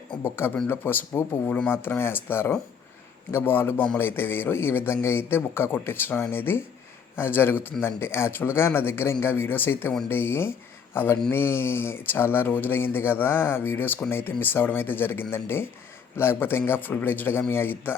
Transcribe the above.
బుక్క పిండిలో పసుపు పువ్వులు మాత్రమే వేస్తారు. ఇంకా బాలు బొమ్మలు అయితే వేయరు. ఈ విధంగా అయితే బుక్క కొట్టించడం అనేది జరుగుతుందండి. యాక్చువల్గా నా దగ్గర ఇంకా వీడియోస్ అయితే ఉండేవి, అవన్నీ చాలా రోజులు అయ్యింది కదా, వీడియోస్ కొన్ని అయితే మిస్ అవ్వడం అయితే జరిగిందండి. లేకపోతే ఇంకా ఫుల్ ఫ్లెడ్జ్డ్గా మీ.